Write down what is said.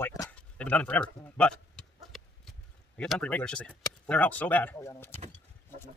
Like they've been done in forever, but they get done pretty regular. It's just they flare out so bad. Oh yeah, no.